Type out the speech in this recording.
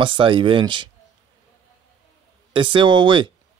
Abamasayi benshi. Ese wowe?